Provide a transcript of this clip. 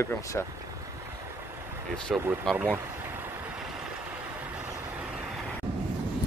И все будет нормально.